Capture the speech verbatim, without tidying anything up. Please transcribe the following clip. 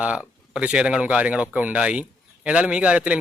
പ്രതിഷേധങ്ങളും കാര്യങ്ങളൊക്കെ ഉണ്ടായി. ഏതായാലും ഈ കാര്യത്തിൽ.